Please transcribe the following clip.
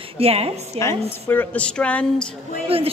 Yes, yes. And we're at the Strand. We're in the